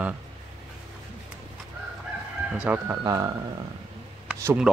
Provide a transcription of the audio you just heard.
sao ta, là xung đột.